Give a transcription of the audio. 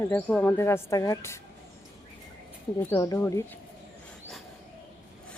দেখো আমাদের রাস্তাঘাট, বেতুয়াডহরির।